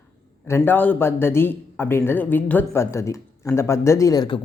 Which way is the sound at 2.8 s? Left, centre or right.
Left.